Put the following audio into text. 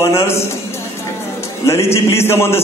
Honors. Lalit ji, please come on the